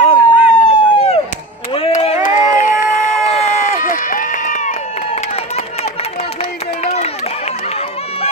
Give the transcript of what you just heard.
Larga, deixa vir.